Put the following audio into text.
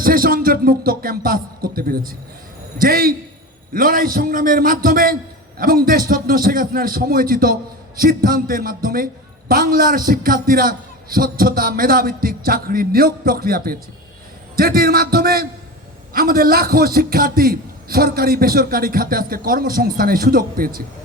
সেশনজট মুক্ত ক্যাম্পাস করতে পেরেছি। যেই লড়াই সংগ্রামের মাধ্যমে এবং দেশরত্ন শেখ হাসিনার সময়োচিত সিদ্ধান্তের মাধ্যমে বাংলার শিক্ষার্থীরা স্বচ্ছতা, মেধাভিত্তিক চাকরি নিয়োগ প্রক্রিয়া পেয়েছে, যেটির মাধ্যমে আমাদের লাখো শিক্ষার্থী সরকারি বেসরকারি খাতে আজকে কর্মসংস্থানের সুযোগ পেয়েছে।